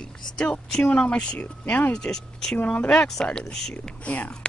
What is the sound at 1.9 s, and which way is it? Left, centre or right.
Speech, centre.